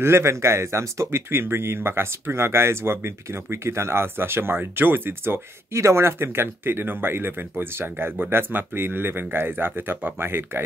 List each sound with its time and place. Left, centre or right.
0.0 s speech: right